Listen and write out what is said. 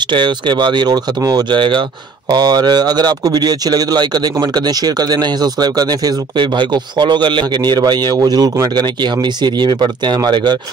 है, उसके बाद ये रोड ख़त्म हो जाएगा। और अगर आपको वीडियो अच्छी लगी तो लाइक कर दें, कमेंट कर दें, शेयर कर देना है, सब्सक्राइब कर दें। फेसबुक पे भाई को फॉलो कर लें, के नियर बाई हैं वो जरूर कमेंट करें कि हम इस एरिया में पढ़ते हैं हमारे घर।